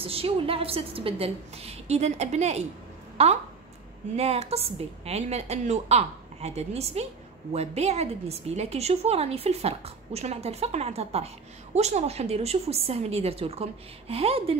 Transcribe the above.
الشيء ولا عفسه تتبدل؟ إذا أبنائي A ناقص B، علما انه A عدد نسبي و B عدد نسبي، لكن شوفوا راني في الفرق. وشنو معناتها الفرق؟ معناتها الطرح. واش نروح نديرو؟ شوفوا السهم اللي درته لكم هذا.